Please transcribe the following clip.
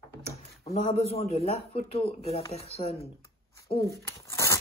On aura besoin de la photo de la personne ou